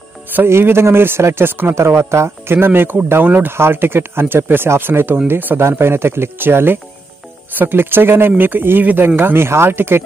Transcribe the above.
So ఈ విధంగా మీరు సెలెక్ట్ చేసుకున్న తర్వాత కింద మీకు download hall ticket అని చెప్పేసి ఆప్షన్ అయితే ఉంది. సో దానిపైన అయితే క్లిక్ చేయాలి. సో క్లిక్ చేయగానే మీకు ఈ విధంగా మీ హాల్ టికెట్.